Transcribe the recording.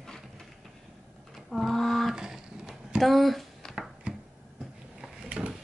Ah, putain.